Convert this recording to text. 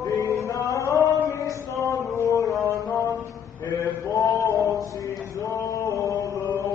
Δυνάμεις των ουρανών, ευόξιζον.